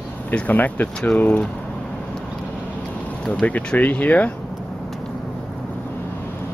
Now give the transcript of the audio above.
It's connected to the bigger tree here.